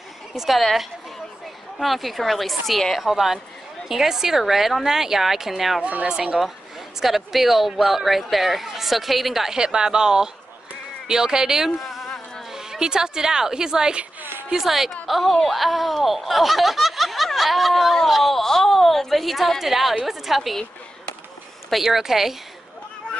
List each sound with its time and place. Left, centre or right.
0.3 s a woman's voice: centre
0.6 s a woman's voice: centre
7.0 s speech: centre
9.6 s a woman's voice: centre
21.6 s a woman's voice: centre